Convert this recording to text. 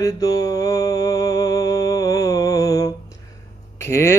दो। खेल।